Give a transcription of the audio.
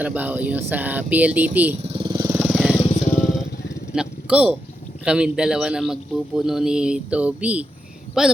Trabaho, yung sa PLDT. Yan, so, nako, kaming dalawa na magbubuno ni Toby. Paano?